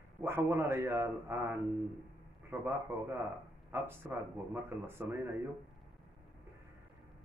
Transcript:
Waxaan, walaalayaal, aan rabaa xoogaa abstract marka la sameynayo.